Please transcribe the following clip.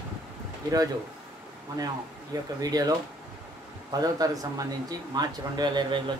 ఈరోజు మనం ఈ యొక్క వీడియోలో 10వ తరగతి సంబంధించి మార్చి 2025లో.